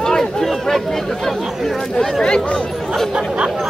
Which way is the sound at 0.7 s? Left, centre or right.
Centre.